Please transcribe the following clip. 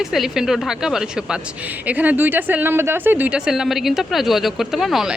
Elephant Road, Dhaka 1205। এখানে দুইটা cell number দেওয়া আছে, দুইটা সেল নাম্বারে কিন্তু আপনারা যোগাযোগ করতে পারেন অনলাইন।